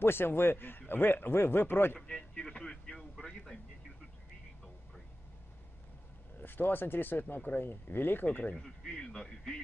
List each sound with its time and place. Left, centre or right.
0.0 s speech: left
2.0 s vehicle: centre
6.4 s speech: left
8.5 s speech: centre